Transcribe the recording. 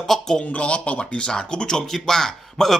ก็กงล้อประวัติศาสตร์คุณผู้ชมคิดว่าเมื่อ